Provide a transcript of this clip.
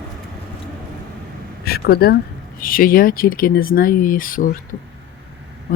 Шкода, що я тільки не знаю її сорту.